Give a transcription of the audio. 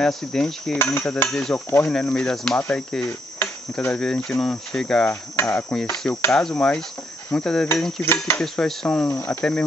É acidente que muitas das vezes ocorre, né, no meio das matas, aí que muitas das vezes a gente não chega a conhecer o caso, mas muitas das vezes a gente vê que pessoas são até mesmo.